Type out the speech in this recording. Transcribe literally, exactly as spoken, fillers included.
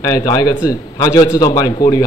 哎，打一个字，它就会自动帮你过滤。